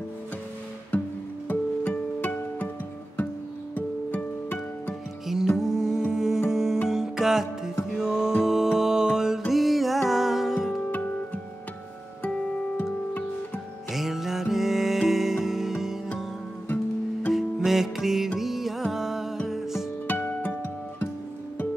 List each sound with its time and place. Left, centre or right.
0.9 s music: left
3.7 s music: left
5.2 s music: centre
13.9 s music: centre
16.6 s music: left
17.3 s music: centre
20.1 s music: left